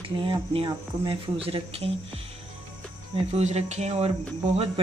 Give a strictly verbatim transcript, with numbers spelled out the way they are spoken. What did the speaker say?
लें, अपने आप को महफूज रखें महफूज रखें और बहुत।